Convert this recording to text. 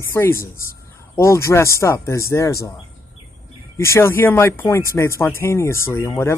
Phrases, all dressed up as theirs are. You shall hear my points made spontaneously in whatever